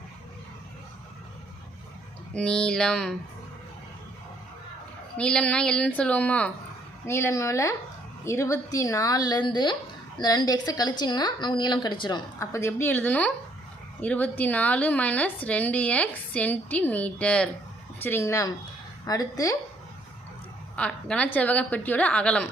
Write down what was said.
நீளம். நீளம்னா எல்லுன்னு சொல்லுவோமா? நீளம் எவ்வளோ? 24லேருந்து இந்த ரெண்டு எக்ஸை கழிச்சிங்கன்னா நமக்கு நீளம் கிடச்சிரும். அப்போ இது எப்படி எழுதணும்? 24 minus 2 X centimetre. சரிங்களா? அடுத்து கனச்செவ்வக பெட்டியோட அகலம்.